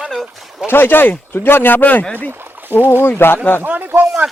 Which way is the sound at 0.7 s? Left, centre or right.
Left.